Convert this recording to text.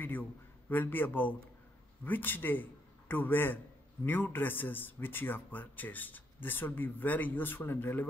Video will be about which day to wear new dresses which you have purchased. This will be very useful and relevant.